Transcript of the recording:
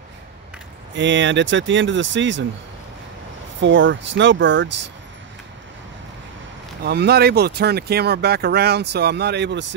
And it's at the end of the season for snowbirds. I'm not able to turn the camera back around, so I'm not able to see.